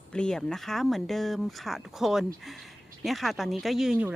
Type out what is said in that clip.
เหลี่ยมนะคะ เหมือนเดิมค่ะทุกคน เนี่ยค่ะ ตอนนี้ก็ยืนอยู่